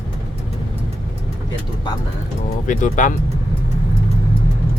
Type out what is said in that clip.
เปลี่ยนตูดปั๊มนะ โอ้เปลี่ยนตูดปั๊ม